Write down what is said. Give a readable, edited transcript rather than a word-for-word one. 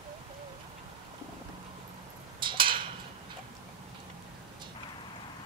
(no speech)